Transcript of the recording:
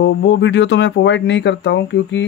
वो वीडियो तो मैं प्रोवाइड नहीं करता हूँ, क्योंकि